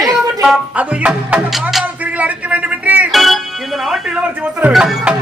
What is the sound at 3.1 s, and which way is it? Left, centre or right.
Music, centre.